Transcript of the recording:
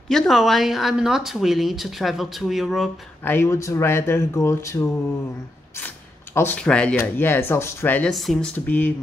You know, I'm not willing to travel to Europe. I would rather go to Australia. Yes, Australia seems to be